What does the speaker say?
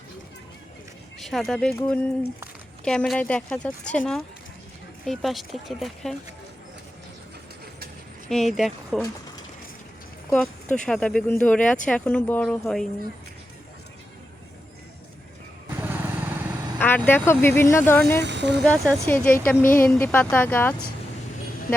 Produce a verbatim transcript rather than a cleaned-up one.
সাদা বেগুন ক্যামেরায় দেখা যাচ্ছে না, এই পাশ থেকে দেখায়। এই দেখো কত সাদা বেগুন ধরে আছে, এখনো বড় হয়নি। আর দেখো বিভিন্ন ধরনের ফুল গাছ আছে, যে এটা মেহেন্দি পাতা গাছ।